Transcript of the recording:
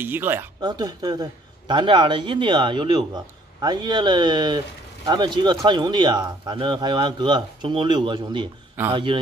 一个呀？啊，对对对，但这样的银锭啊有六个，俺爷嘞，俺们几个堂兄弟啊，反正还有俺哥，总共六个兄弟啊，一人。